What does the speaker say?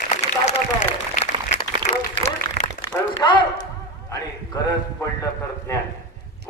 ही ताकद आहे. संस्कार आणि गरज पडलं तर ज्ञान.